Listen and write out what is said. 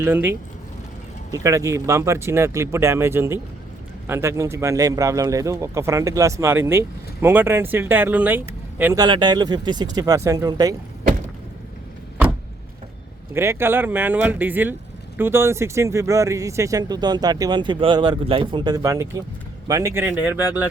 ఉంది. ఇక్కడికి బంపర్ చిన్న క్లిప్ డ్యామేజ్ ఉంది. అంతకుమించి బండిలో ఏం ప్రాబ్లం లేదు. ఒక ఫ్రంట్ గ్లాస్ మారింది. ముంగట రెండు సిల్ టైర్లు ఉన్నాయి. వెనకాల టైర్లు 50-60% ఉంటాయి. Grey colour, manual, diesel, 2016 February registration, 2031 February వరకు లైఫ్ ఉంటుంది బండికి. బండికి రెండు ఎయిర్ బ్యాగ్లు.